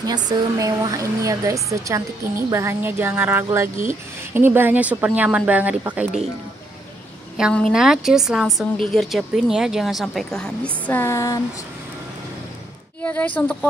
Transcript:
Semewah ini ya guys, secantik ini bahannya, jangan ragu lagi. Ini bahannya super nyaman banget dipakai daily. Yang minat cus langsung digercepin ya, jangan sampai kehabisan. Ya guys, untuk